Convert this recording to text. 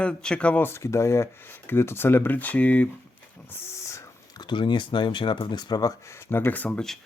Ciekawostki daje, kiedy to celebryci, którzy nie znają się na pewnych sprawach, nagle chcą być.